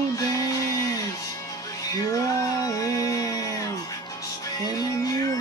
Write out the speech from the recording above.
Dance. Here I am, sending you.